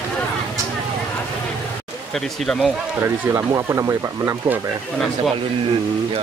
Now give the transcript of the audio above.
Tradisi lamo. Tradisi lamo apo namonyo, Pak? Manampuang, Pak, ya? Manampuang. Sabalun, ya.